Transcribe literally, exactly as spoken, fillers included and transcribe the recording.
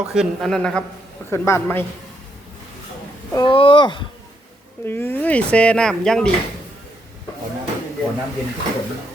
ขึ้นอันนั้นนะครับ ขึ้นบ้านใหม่ โอ้ เอ้ยแซ่น้ำยังดี ขอน้ำขอน้ำเย็นทุกคน.